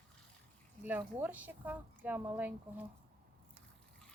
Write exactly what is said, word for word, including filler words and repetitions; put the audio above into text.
Для горщика, для маленького.